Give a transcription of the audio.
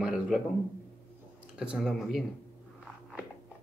Μέρος βλέπω. Κάτσε να δω άμα βγαίνει.